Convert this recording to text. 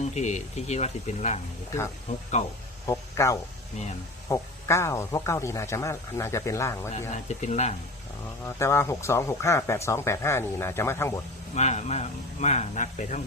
ที่คิดว่าสิเป็นล่างนี่ก็คือ ครับ 69 69 แม่น 69 69นี่น่าจะมาน่าจะเป็นล่างวะที่ น่าจะเป็นล่าง อ๋อแต่ว่า62 65 82 85นี่น่าจะมาทั้งหมด มาหนักไปทั้ง